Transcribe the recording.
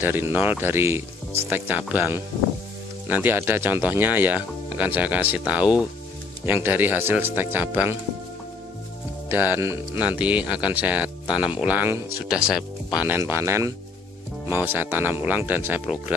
Dari nol, dari stek cabang. Nanti ada contohnya ya, akan saya kasih tahu yang dari hasil stek cabang, dan nanti akan saya tanam ulang. Sudah saya panen-panen, mau saya tanam ulang dan saya program.